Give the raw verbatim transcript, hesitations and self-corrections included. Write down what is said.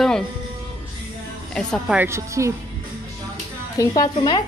Então, essa parte aqui tem quatro metros.